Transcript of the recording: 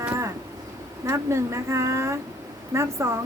นับหนึ่งนะคะ นับสอง